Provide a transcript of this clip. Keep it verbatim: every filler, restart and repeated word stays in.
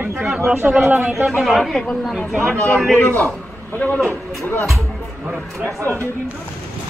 রসগোল্লা নেই, তো রসগোল্লা নেবো।